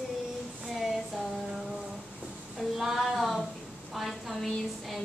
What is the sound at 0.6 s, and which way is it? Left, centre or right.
Female singing, centre.